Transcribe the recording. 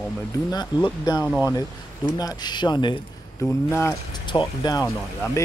Do not look down on it. Do not shun it. Do not talk down on it. I may